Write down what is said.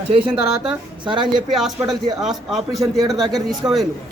చేసిన తర్వాత సరే అని చెప్పి hospital operation theatre దగ్గర తీసుకుపోయారు.